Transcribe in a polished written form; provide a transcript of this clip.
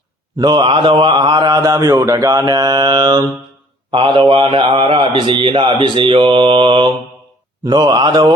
No āsavā āhārasampayuttakānaṃ āsavānaṃ āhārapaccayena paccayo. No āsavo